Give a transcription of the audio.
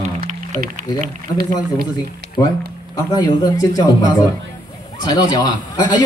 哎，等一下，那边发生什么事情？喂，啊，刚刚有个尖叫很大声，踩到脚啊！哎。